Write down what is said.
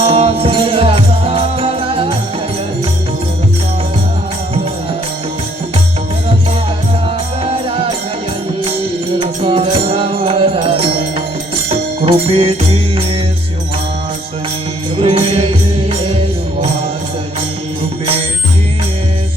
कृपेची सिंहासनी, कृपेची.